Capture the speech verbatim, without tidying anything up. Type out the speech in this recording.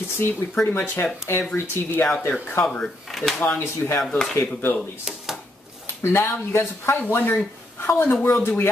See, we pretty much have every T V out there covered as long as you have those capabilities. Now, you guys are probably wondering, how in the world do we